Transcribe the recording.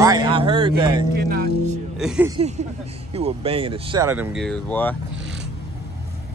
Right, I heard that. Cannot chill. He was banging the shit out of them gears, boy.